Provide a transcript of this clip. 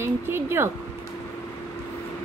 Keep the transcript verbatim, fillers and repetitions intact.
Ci joke.